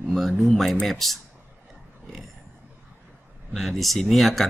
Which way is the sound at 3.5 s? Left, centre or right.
Centre.